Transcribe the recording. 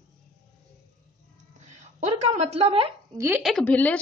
उर का मतलब है ये एक विलेज।